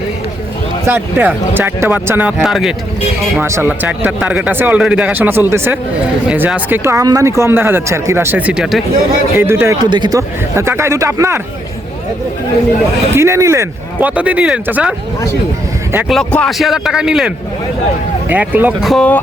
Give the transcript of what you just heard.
চারটা। চারটা বাচ্চা নেওয়ার টার্গেট। মাশাল্লাহ, চারটার টার্গেট আছে, অলরেডি দেখাশোনা চলতেছে। এই যে আজকে একটু আমদানি কম দেখা যাচ্ছে আর কি রাজশাহী সিটি হাটে। এই দুইটা একটু দেখি তো। কাকা, এই দুটো আপনার? কিনে নিলেন? কতদিন নিলেন চাচা? 1,80,000 টাকায় নিলেন। 1 লক্ষ।